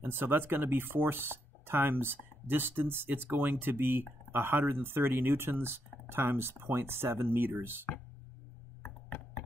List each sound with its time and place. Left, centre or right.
0.0 s speech: right